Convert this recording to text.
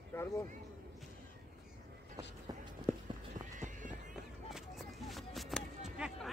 Carbon.